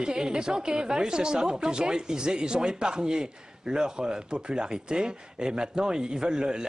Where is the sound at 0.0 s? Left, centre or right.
Right.